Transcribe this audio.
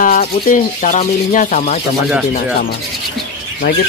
Putih cara milihnya sama, jantan betina sama. Nah, kita